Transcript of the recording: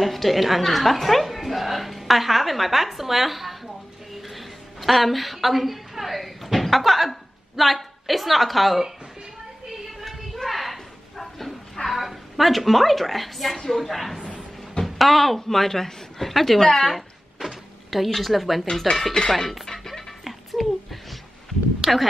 Left it in Angie's bathroom. I have in my bag somewhere. I've got a, like, it's not a coat. My dress? Yes, your dress. Oh, my dress. I do want to see it. Don't you just love when things don't fit your friends? That's me. Okay.